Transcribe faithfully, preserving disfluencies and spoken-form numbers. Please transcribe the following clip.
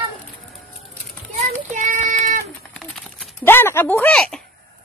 Da, nakabuhi.